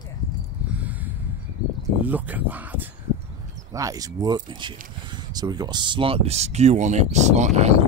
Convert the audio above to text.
Look at that. That is workmanship. So we've got a slightly skew on it, slight angle.